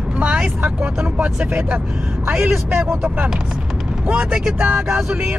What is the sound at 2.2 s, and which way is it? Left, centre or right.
Speech, right.